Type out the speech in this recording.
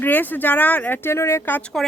Dress যারা টেলরে কাজ করে।